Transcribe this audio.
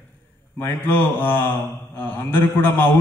మా ఇంట్లో అందరూ కూడా మా ఊరు.